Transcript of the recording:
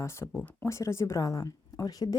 Засобу. Ось я розібрала орхідею.